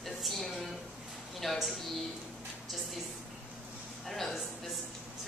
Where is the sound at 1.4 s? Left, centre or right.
Centre.